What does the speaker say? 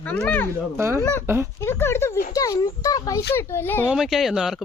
ഇതൊക്കെ എടുത്ത് വിറ്റാ എത്ര പൈസ കിട്ടുമല്ലേ? ഓമയ്ക്കായി ഒന്നും ആർക്കും.